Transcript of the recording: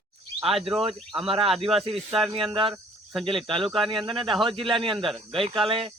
આજ રોજ અમારા આદિવાસી વિસ્તારની અંદર, સંજેલી તાલુકાની અંદર અને દાહોદ જિલ્લાની અંદર ગઈકાલે